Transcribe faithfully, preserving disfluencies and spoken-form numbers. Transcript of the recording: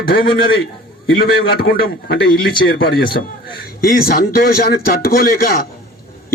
భూమి ఉన్నది, ఇల్లు మేము కట్టుకుంటాం అంటే ఇల్లు ఇచ్చి ఏర్పాటు చేస్తాం. ఈ సంతోషాన్ని తట్టుకోలేక.